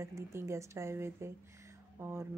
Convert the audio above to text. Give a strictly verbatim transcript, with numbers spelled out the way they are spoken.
रख दी थी, गेस्ट आए हुए थे और।